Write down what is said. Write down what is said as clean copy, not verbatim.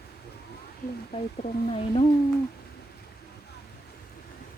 ลงไปตรงไหนเนาะ